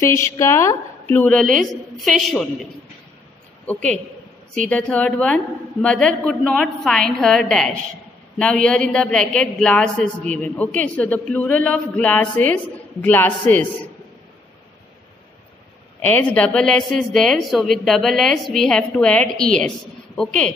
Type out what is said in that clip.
Fish ka plural is fish only. Okay. See the third one. Mother could not find her dash. Now here in the bracket glass is given. Okay. So the plural of glass is glasses. As double S is there, so with double S we have to add ES. Okay.